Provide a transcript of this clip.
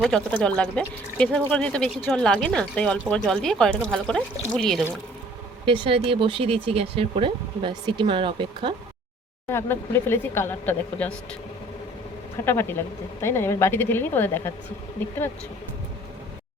যতটা জল লাগবে। প্রেসার কুকারে যেহেতু বেশি জল লাগে না, তাই অল্প করে জল দিয়ে কড়াইটাকে ভালো করে বুলিয়ে দেবো। প্রেসারে দিয়ে বসিয়ে দিয়েছি গ্যাসের উপরে, এবার সিটি মারার অপেক্ষা। ঢাকনা খুলে ফেলেছি, কালারটা দেখো জাস্ট ফাটাফাটি লাগছে, তাই না? এবার বাটিতে ঢেলে নিয়ে তোমাদের দেখাচ্ছি, দেখতে পাচ্ছ?